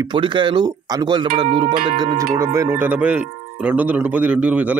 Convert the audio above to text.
ఈ పొడికాయలు అనుకోవాలి టమాటా 100 రూపాయల దగ్గర నుంచి 170, 180, 200, 210, 220 ధరలు.